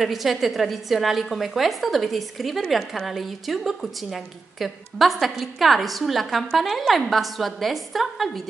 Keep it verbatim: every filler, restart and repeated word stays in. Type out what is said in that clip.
Ricette tradizionali come questa dovete iscrivervi al canale YouTube Cucina Geek. Basta cliccare sulla campanella in basso a destra al video.